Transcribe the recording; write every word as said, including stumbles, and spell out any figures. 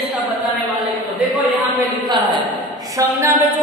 बताने वाले को। देखो यहाँ पे लिखा है संज्ञा में जो।